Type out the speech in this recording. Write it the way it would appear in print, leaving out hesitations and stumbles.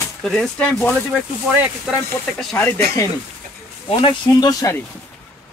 তো রেঞ্জটা আমি বলে দেবো একটু পরে, এক এক করে আমি প্রত্যেকটা শাড়ি দেখাই নি। অনেক সুন্দর শাড়ি।